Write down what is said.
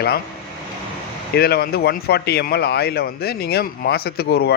இதில் வந்து 140 ml ஆயிலை வந்து நீங்கள் மாதத்துக்கு ஒரு